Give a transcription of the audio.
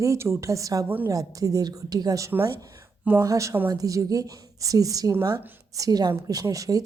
চৌঠা শ্রাবণ রাত্রি 1:30 ঘটিকার সময় মহাসমাধিযোগী শ্রী শ্রীমা শ্রীরামকৃষ্ণের সহিত।